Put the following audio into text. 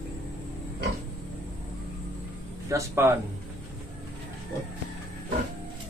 Dustpan.